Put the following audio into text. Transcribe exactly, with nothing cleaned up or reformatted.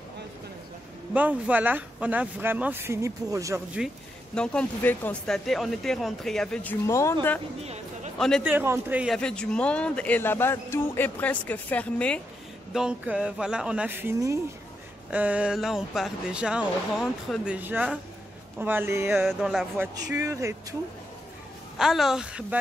Bon, voilà, on a vraiment fini pour aujourd'hui. Donc, on pouvait constater, on était rentré, il y avait du monde. On était rentré, il y avait du monde et là-bas, tout est presque fermé. Donc, euh, voilà, on a fini. Euh, là, on part déjà, on rentre déjà. On va aller euh, dans la voiture et tout. Alors, bye.